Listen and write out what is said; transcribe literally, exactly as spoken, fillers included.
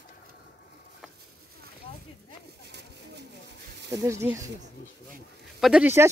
Подожди. Подожди, сейчас.